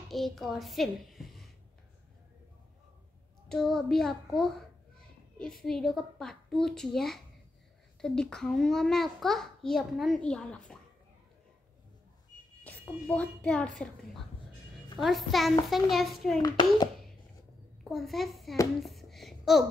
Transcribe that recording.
एक और सिम। तो अभी आपको इस वीडियो का पार्ट 2 चाहिए तो दिखाऊंगा मैं आपका ये अपना ये वाला फ़ोन, इसको बहुत प्यार से रखूँगा। और सैमसंग S20 कौन सा है, सैमसंग।